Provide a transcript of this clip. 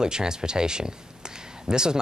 Transportation. This was my